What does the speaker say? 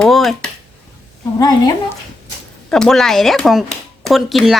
อ้ย เอาได้แล้วเนาะ ก็บ่ไหลเด้ของคนกินหล